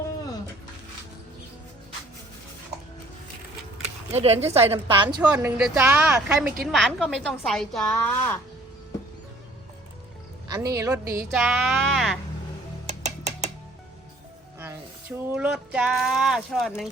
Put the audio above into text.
ยายเดือนจะใส่น้ำตาลช้อนหนึ่งเด้อจ้า ใครไม่กินหวานก็ไม่ต้องใส่จ้า อันนี้รสดีจ้า ชูรสจ้าช้อนหนึ่ง